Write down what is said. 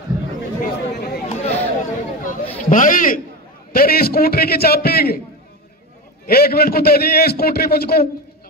भाई तेरी स्कूटरी की चाबी एक मिनट को दे दी ये स्कूटरी मुझको।